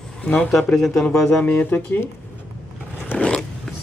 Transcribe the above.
Não tá apresentando vazamento aqui.